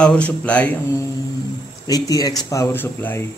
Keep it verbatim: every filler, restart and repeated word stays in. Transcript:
Power supply, ang A T X power supply.